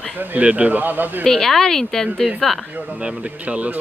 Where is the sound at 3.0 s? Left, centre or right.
Right.